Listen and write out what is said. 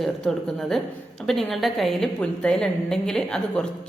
ചേർത്ത് കൊടുക്കുന്നത്. അപ്പോൾ നിങ്ങളുടെ കയ്യിൽ പുൽത്തൈലം ഉണ്ടെങ്കിൽ അത് കുറച്ച്